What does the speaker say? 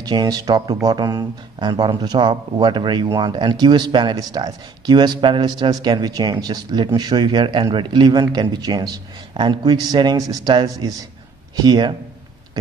Change top to bottom and bottom to top, whatever you want. And QS panel styles, QS panel styles can be changed. Just let me show you here. Android 11 can be changed, and quick settings styles is here.